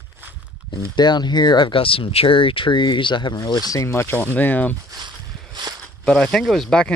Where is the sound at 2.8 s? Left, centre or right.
Left.